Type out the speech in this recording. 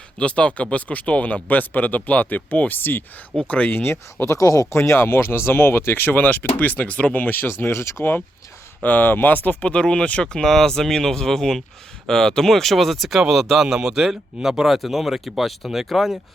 Доставка безкоштовна, без передоплати по всій Україні. Отакого коня можна замовити. Якщо ви наш підписник, зробимо ще знижечку вам. Масло в подаруночок на заміну в двигун. Тому, якщо вас зацікавила дана модель, набирайте номер, який бачите на екрані.